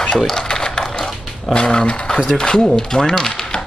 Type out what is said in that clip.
Actually. Because they're cool, why not?